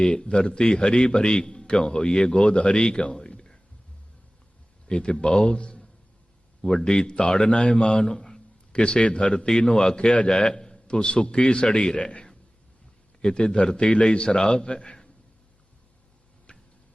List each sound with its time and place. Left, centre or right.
0.0 s a man's voice: left
2.8 s a sound: left
4.9 s a man's voice: left
8.1 s a sound: centre
8.7 s a man's voice: left
16.5 s tick-tock: left